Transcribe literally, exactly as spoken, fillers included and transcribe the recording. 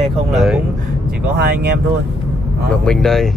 Đấy. Không là Cũng chỉ có hai anh em thôi. Đó. Ngọc Minh đây.